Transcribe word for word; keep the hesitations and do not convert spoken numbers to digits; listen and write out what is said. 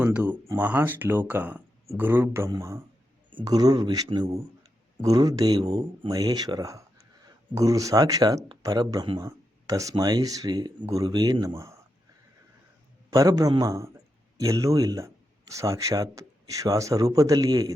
ಒಂದು ಮಹಾಶ್ಲೋಕ: ಗುರುರ್ಬ್ರಹ್ಮ ಗುರುರ್ವಿಷ್ಣುವು ಗುರುರ್ದೇವೋ ಮಹೇಶ್ವರ, ಗುರು ಸಾಕ್ಷಾತ್ ಪರಬ್ರಹ್ಮ ತಸ್ಮೈ ಶ್ರೀ ಗುರುವೇ ನಮಃ. ಪರಬ್ರಹ್ಮ ಎಲ್ಲೂ ಇಲ್ಲ, ಸಾಕ್ಷಾತ್ ಶ್ವಾಸರೂಪದಲ್ಲಿಯೇ.